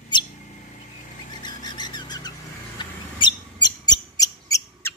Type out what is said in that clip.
(no speech)